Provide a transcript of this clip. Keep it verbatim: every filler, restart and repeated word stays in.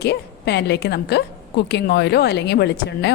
പാനിലേക്ക് നമുക്ക് കുക്കിംഗ് ഓയിലോ അല്ലെങ്കിൽ വെളിച്ചെണ്ണയോ.